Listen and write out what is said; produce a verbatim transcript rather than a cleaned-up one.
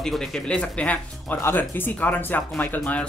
को देख के भी ले सकते हैं। और अगर किसी कारण से आपको माइकल मायर्स।